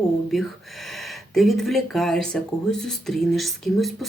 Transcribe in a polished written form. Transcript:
Ти відвлікаєшся, когось зустрінеш, з кимось.